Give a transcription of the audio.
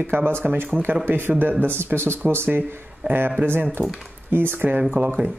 Basicamente como que era o perfil dessas pessoas que você apresentou. E escreve, coloca aí.